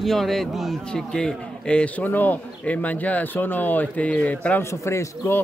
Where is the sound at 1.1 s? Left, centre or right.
Centre.